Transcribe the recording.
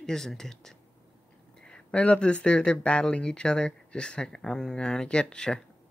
Isn't it? But I love this. They're battling each other. Just like, I'm gonna get you.